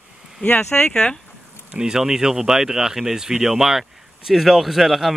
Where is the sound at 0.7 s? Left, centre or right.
Left.